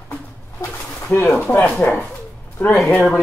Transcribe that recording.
2, faster. 3, everybody.